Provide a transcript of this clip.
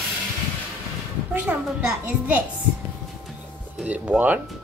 Which number block is this? Is it 1?